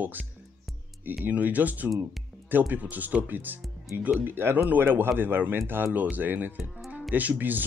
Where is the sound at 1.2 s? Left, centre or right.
Right.